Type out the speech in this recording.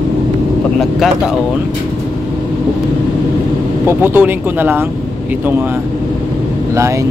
Pag nagkataon, puputulin ko na lang itong line.